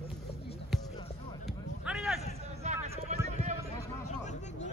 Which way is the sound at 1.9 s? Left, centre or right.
Centre.